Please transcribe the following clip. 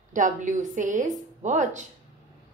W says watch.